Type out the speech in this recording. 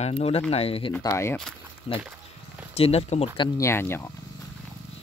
Lô đất này hiện tại là trên đất có một căn nhà nhỏ.